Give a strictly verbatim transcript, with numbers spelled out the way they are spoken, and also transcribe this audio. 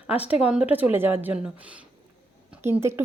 আষ্টে গন্ধটা চলে যাওয়ার জন্য। কিন্তু একটু।